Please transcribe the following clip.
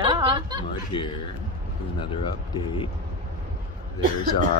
Mud here with another update. There's our